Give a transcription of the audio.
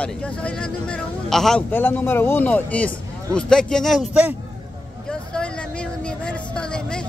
Yo soy la número 1. Ajá, usted es la número 1. ¿Y usted quién es usted? Yo soy la Miss Universo de México.